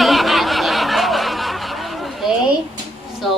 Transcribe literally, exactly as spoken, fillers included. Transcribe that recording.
Ate. Okay? So,